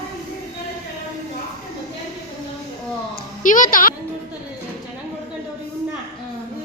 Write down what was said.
ಇವತ್ತು. ಚೆನ್ನಾಗಿ ನೋಡ್ತಾರೆ, ಚೆನ್ನಾಗಿ ನೋಡ್ಕೊಂಡವ್ರು ಇವನ್ನ.